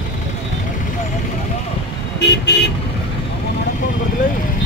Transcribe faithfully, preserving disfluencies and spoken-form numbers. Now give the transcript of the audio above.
(no speech)